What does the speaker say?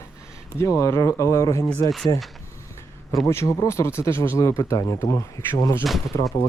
діло, але організація робочого простору — це теж важливе питання. Тому якщо воно вже потрапило.